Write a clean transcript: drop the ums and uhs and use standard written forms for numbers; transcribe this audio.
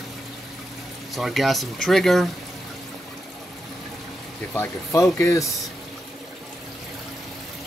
Sargassum Trigger. If I could focus.